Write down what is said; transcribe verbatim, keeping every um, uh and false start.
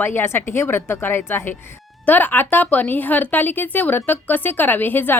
यासाठी हे व्रत करायचं आहे. तर आता आपण हे हरतालिकेचे व्रत कसे करावे हे जाणून.